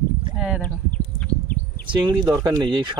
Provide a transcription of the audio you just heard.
হ্যাঁ দেখো, চিংড়ি দরকার নেই, এই।